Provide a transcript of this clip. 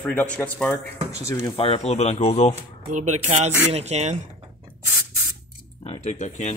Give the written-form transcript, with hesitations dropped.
Freed up, she got spark. Let's see if we can fire up a little bit on Google. A little bit of Kazi in a can. All right, take that can.